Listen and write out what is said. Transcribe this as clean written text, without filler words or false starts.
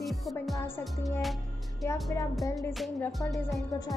Sleeve को बनवा सकती हैं, या फिर आप बेल डिज़ाइन, रफल डिज़ाइन को ट्राई।